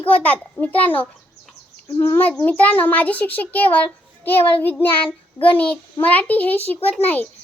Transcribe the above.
शिकवतात. मित्रांनो, माझे शिक्षक केवळ केवळ विज्ञान, गणित, मराठी हे शिकवत नाही.